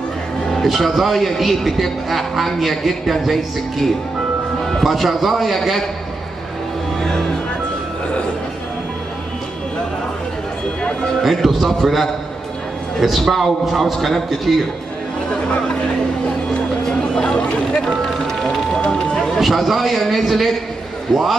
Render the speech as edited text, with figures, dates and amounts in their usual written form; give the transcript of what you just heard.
الشظايا دي بتبقى حامية جدا زي السكين. فشظايا جت انتوا الصف ده اسمعوا، مش عاوز كلام كتير. شظايا نزلت.